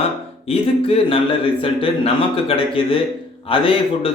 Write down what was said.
இதுக்கு நல்ல ரிசல்ட்டு நமக்கு கிடைக்கிது. அதே ஃபுட்டு.